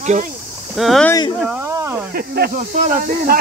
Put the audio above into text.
Ay. Y le soltó la tina.